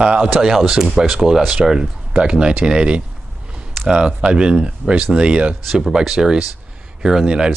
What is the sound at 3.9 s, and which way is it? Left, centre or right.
Speech, right.